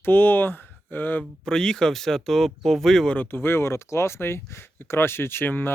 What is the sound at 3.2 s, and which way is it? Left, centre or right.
Speech, left.